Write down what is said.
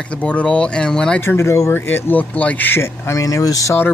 The board at all, and when I turned it over, it looked like shit. I mean, it was solder.